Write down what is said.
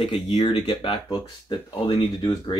Take a year to get back books that all they need to do is grade.